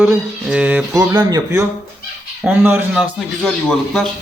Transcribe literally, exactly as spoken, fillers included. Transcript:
E, problem yapıyor. Onun haricinde aslında güzel yuvalıklar.